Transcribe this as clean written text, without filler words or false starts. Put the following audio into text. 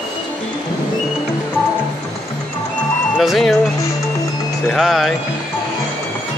Leozinho, say hi.